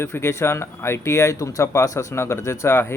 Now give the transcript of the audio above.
Qualification ITI तुमचा pass असणं गरजेचं आहे.